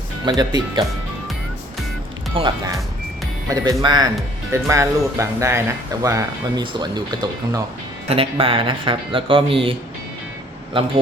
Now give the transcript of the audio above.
มันจะติดกับ ห้องอาบน้ำมันจะเป็นม่านรูดบังได้นะ แต่ว่ามันมีสวนอยู่กระจกข้างนอก snack bar นะครับ แล้วก็มี ลำโพ